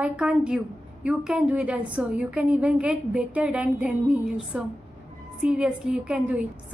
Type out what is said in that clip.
Why can't you? You can do it also. You can even get better rank than me also. Seriously, you can do it.